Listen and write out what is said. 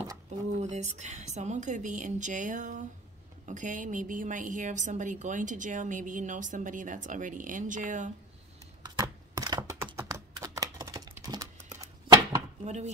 Ooh, someone could be in jail. Okay, maybe you might hear of somebody going to jail. Maybe you know somebody that's already in jail. What do we